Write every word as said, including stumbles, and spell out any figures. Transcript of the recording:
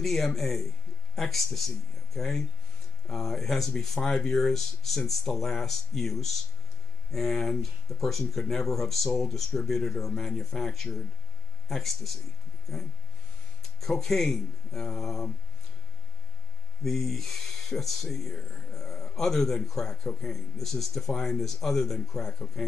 D M A, ecstasy, okay? Uh, it has to be five years since the last use, and the person could never have sold, distributed, or manufactured ecstasy, okay? Cocaine, um, the, let's see here, uh, other than crack cocaine. This is defined as other than crack cocaine.